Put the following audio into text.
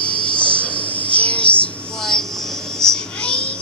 There's one tiny.